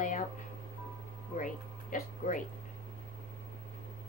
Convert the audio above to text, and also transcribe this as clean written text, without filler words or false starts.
Layout. Great. Just great.